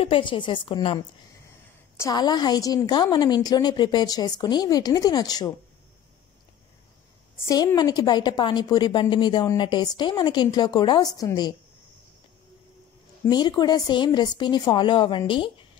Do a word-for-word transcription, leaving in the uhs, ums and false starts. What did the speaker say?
Prepare చేసేసుకున్నాం. చాలా హైజీన్గా మనం ఇంట్లోనే ప్రిపేర్ చేసుకుని వీటిని తినొచ్చు. సేమ్ మనకి బయట పానీపూరి బండి మీద ఉన్న టేస్టే మనకి ఇంట్లో కూడా వస్తుంది. మీరు కూడా సేమ్ రెసిపీని ఫాలో అవ్వండి.